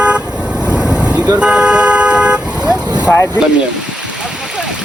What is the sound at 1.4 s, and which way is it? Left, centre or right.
Car, centre.